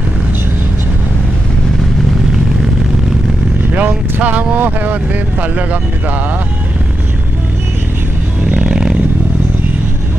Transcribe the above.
명창호 회원님 달려갑니다.